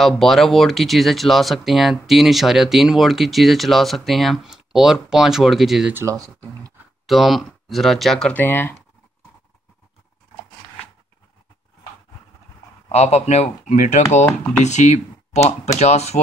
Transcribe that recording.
आप 12 वोल्ट की चीज़ें चला सकते हैं, 3.3 वोल्ट की चीज़ें चला सकते हैं और 5 वोल्ट की चीज़ें चला सकते हैं। तो हम ज़रा चेक करते हैं। आप अपने मीटर को DC 50 volt.